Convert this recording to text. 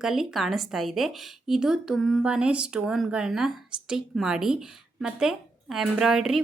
ಅಲ್ಲಿ ಕಾಣಿಸ್ತಾ ಇದೆ. ಇದು ತುಂಬಾ ಸ್ಟೋನ್ಗಳನ್ನ ಸ್ಟಿಕ್ ಮಾಡಿ ಮತ್ತು ಎಂಬ್ರಾಯ್ಡ್ರಿ.